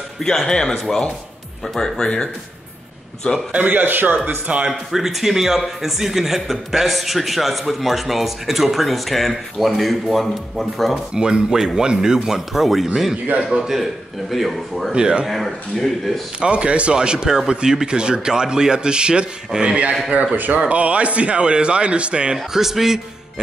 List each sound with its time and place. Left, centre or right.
0.2 s speech: centre
3.5 s a man's voice: right
3.8 s a man's voice: right
4.6 s a man's voice: centre
11.1 s a man's voice: centre
14.9 s a man's voice: centre
15.2 s a man's voice: centre
16.3 s a man's voice: right
20.3 s a man's voice: right
22.5 s speech: centre